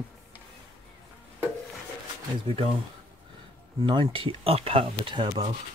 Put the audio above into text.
As we go 90 up out of the turbo.